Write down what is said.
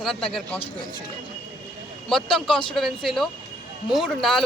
సనత్ నగర్ కాన్స్టిట్యువెన్సీలో మొత్తం కాన్స్టిట్యువెన్సీలో 3-4.